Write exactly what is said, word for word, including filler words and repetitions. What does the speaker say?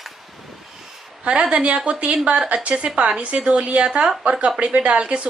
हरा धनिया को तीन बार अच्छे से पानी से धो लिया था और कपड़े पे डाल के।